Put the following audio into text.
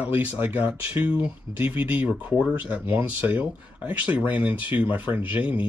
At least I got two DVD recorders at one sale. I actually ran into my friend Jamie.